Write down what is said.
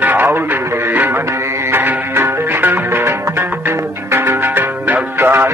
Hawlugaymane.